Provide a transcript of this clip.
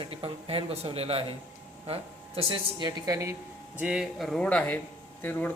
पण फॅन बसवलेला आहे. हां, तसेच या ठिकाणी जे रोड आहे ते रोड.